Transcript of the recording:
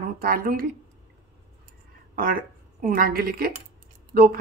उतार लूँगी और उन आगे लेके दो।